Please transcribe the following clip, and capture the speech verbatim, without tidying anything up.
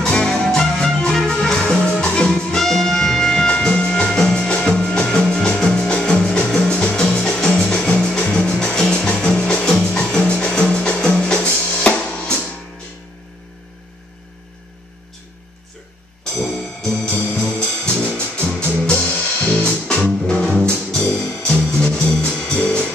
Two, three.